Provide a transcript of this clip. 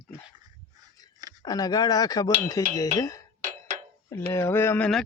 આના ગાળા આખા બંધ થઈ જાય છે. એટલે હવે અમે.